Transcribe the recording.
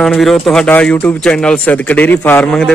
ویرو، تہاڈا YouTube channel Sidak dairy farming دے۔